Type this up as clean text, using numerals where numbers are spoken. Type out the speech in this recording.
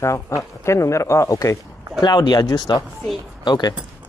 Ciao. Che numero? Ah, ok. Claudia, giusto? Sì. Ok.